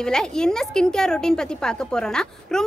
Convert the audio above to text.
இதில் என்ன skin care routine பற்றி பார்க்க போகிறோன்னா, ரொம்ப